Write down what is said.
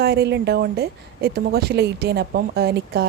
കാര്യമെല്ലാം ഉണ്ടാവുകൊണ്ട് എത്തുമ്പോൾ കുറച്ച് ലേറ്റ് ചെയ്യുന്നു. അപ്പം നിക്കാ.